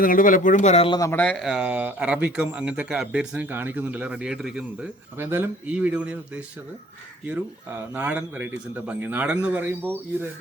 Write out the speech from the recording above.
നിങ്ങൾ പലപ്പോഴും പറയാറുള്ള നമ്മുടെ അറബിക്കം അങ്ങനത്തെ ഒക്കെ അപ്ഡേറ്റ്സ് കാണിക്കുന്നുണ്ടല്ലോ, റെഡി ആയിട്ടിരിക്കുന്നുണ്ട്. അപ്പോൾ എന്തായാലും ഈ വീഡിയോ കൊണ്ട് ഞാൻ ഉദ്ദേശിച്ചത് ഈ ഒരു നാടൻ വെറൈറ്റീസിന്റെ ഭംഗി. നാടൻ എന്ന് പറയുമ്പോൾ ഈ രണ്ട്